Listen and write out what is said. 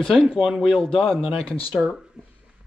I think one wheel done, then I can start.